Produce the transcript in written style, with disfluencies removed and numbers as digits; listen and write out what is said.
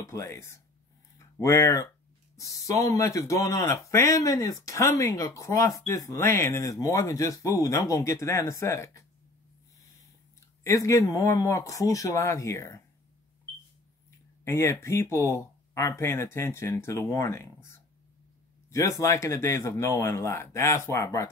Place where so much is going on. A famine is coming across this land, and it's more than just food. And I'm going to get to that in a sec. It's getting more and more crucial out here. And yet people aren't paying attention to the warnings. Just like in the days of Noah and Lot. That's why I brought